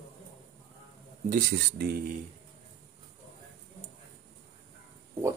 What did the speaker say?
This is the what.